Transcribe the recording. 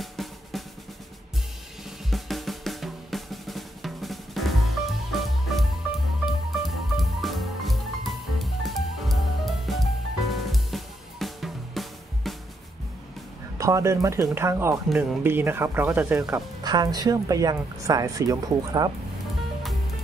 พอเดินมาถึงทางออก 1B นะครับเราก็จะเจอกับทางเชื่อมไปยังสายสีชมพูครับ